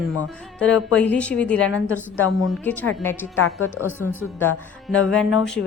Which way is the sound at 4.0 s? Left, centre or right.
Left.